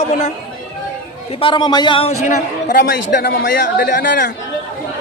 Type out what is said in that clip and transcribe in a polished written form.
Muna. Di para mamaya, oh, sige na. Para maisda na mamaya. Dali na na.